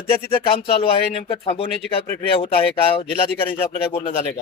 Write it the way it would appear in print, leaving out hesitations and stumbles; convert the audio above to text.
सध्या तिथं काम चालू आहे, नेमकं थांबवण्याची काय प्रक्रिया होत आहे का? जिल्हाधिकाऱ्यांशी आपलं काय बोलणं झालंय का?